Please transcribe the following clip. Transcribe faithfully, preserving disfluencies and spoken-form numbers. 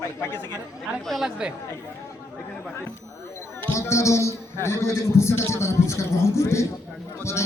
আরেকটা লাগবে। পদ্মা দল যে কয়জন উপস্থিত আছে, তারা পুরস্কার গ্রহণ করবে। পদ্মা।